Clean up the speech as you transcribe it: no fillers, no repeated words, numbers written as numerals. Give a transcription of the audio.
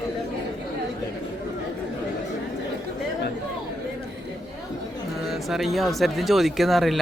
സാറേ, ഈ അവസരത്തിൽ ചോദിക്കുന്നറിയില്ല.